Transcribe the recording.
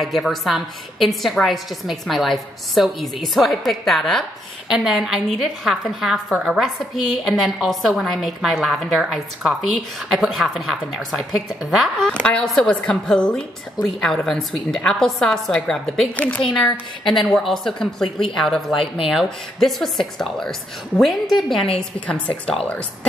I give her some. Instant rice just makes my life so easy. So I picked that up. And then I needed half and half for a recipe. And then also when I make my lavender iced coffee, I put half and half in there. So I picked that up. I also was completely out of unsweetened applesauce, so I grabbed the big container. And then we're also completely out of light mayo. This was $6. When did mayonnaise become $6?